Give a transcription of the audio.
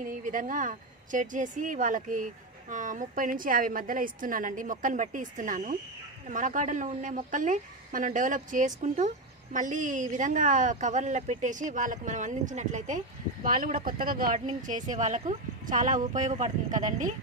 ఈ విధంగా సెట్ చేసి వాళ్ళకి 30 నుంచి 50 మధ్యలో ఇస్తున్నానండి. మొక్కను బట్టి ఇస్తున్నాను. మన గార్డెన్లో ఉండే మొక్కల్ని మనం డెవలప్ చేసుకుంటూ మళ్ళీ ఈ విధంగా కవర్లలో పెట్టేసి వాళ్ళకు మనం అందించినట్లయితే వాళ్ళు కూడా కొత్తగా గార్డెనింగ్ చేసే వాళ్ళకు చాలా ఉపయోగపడుతుంది కదండి.